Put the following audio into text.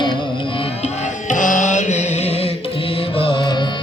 আরেকটিবার।